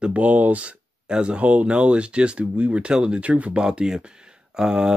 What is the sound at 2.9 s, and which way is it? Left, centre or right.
Speech, right.